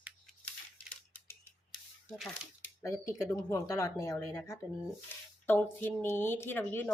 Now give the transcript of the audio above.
นี่ค่ะ เราจะติดกระดุมห่วงตลอดแนวเลยนะคะ ตัวนี้ ตรงชิ้นนี้ที่เรายื่น